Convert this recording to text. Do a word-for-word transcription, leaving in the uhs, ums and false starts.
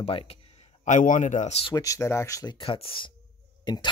Bike. I wanted a switch that actually cuts